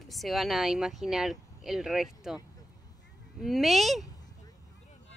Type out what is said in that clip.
Se van a imaginar el resto. Me.